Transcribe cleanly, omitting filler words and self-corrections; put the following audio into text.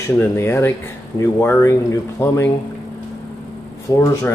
In the attic, new wiring, new plumbing. Floors are